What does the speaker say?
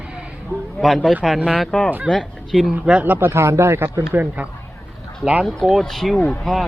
ผ่านไปผ่านมาก็แวะชิมแวะรับประทานได้ครับเพื่อนๆครับ ร้านโกชิวท่า